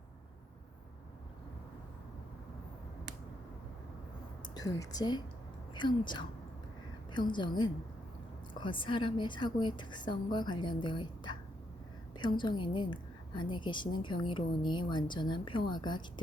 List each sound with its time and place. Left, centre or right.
4.5 s a woman's voice: centre